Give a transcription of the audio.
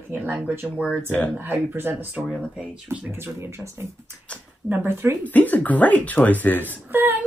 Looking at language and words and how you present the story on the page, which I think is really interesting. Number 3. These are great choices. Thanks.